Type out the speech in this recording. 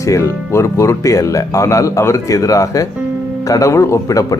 செயல் ஒரு பொருட்டே அல்ல. ஆனால் அவருக்கு எதிராக கடவுள் ஒப்பிடப்படுகிறார்.